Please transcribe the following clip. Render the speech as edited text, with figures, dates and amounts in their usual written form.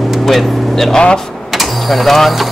With it off, turn it on.